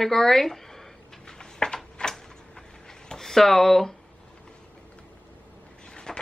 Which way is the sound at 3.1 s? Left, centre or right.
Centre.